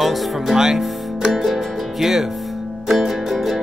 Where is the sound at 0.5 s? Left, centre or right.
Centre.